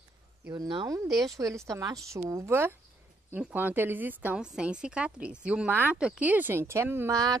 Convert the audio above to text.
Eu não deixo eles tomar chuva enquanto eles estão sem cicatriz. E o mato aqui, gente, é mato.